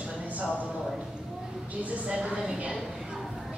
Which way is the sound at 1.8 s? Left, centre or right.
Right.